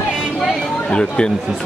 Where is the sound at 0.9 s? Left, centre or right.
Centre.